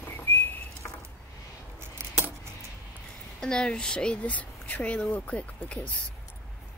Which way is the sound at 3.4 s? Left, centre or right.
Centre.